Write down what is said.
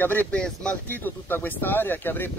Che avrebbe smaltito tutta quest'area, che avrebbe